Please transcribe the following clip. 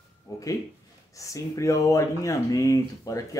Ok? Sempre ao alinhamento para que